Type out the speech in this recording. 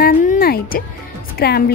നന്നായിട്ട് സ്ക്രാമ്പിൾ.